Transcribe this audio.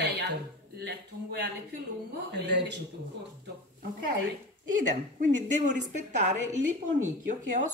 Lei ha il letto ungueale più lungo e lei invece più corto. Ok? Idem, quindi devo rispettare l'iponichio che ho